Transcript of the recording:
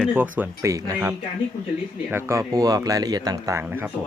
เป็นพวกส่วนปีกนะครับ แล้วก็พวกรายละเอียดต่างๆนะครับผม